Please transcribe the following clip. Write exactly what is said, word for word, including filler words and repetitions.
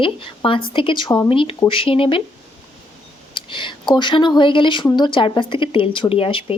পাঁচ থেকে ছ মিনিট কষিয়ে নেবেন। কষানো হয়ে গেলে সুন্দর চারপাশ থেকে তেল ছড়িয়ে আসবে।